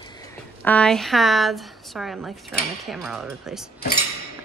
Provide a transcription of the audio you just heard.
I have, sorry, I'm like throwing the camera all over the place.